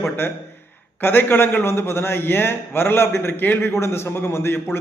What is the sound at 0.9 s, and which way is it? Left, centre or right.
A man's voice, left.